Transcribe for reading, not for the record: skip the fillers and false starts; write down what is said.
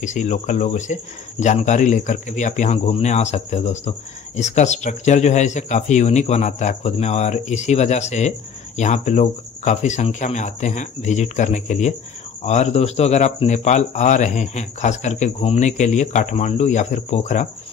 किसी लोकल लोगों से जानकारी लेकर के भी आप यहाँ घूमने आ सकते हो दोस्तों। इसका स्ट्रक्चर जो है इसे काफ़ी यूनिक बनाता है खुद में, और इसी वजह से यहाँ पे लोग काफ़ी संख्या में आते हैं विजिट करने के लिए। और दोस्तों अगर आप नेपाल आ रहे हैं खास करके घूमने के लिए काठमांडू या फिर पोखरा,